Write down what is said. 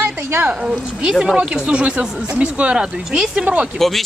Знаєте, я 8 років сужуся з міською радою. 8 років. По